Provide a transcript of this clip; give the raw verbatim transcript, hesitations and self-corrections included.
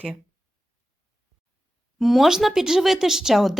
Можна підживити ще один.